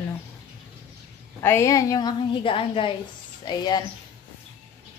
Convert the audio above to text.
Ano? Ayan, yung aking higaan, guys. Ayan.